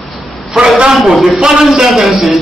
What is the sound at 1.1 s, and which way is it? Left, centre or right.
Speech, centre.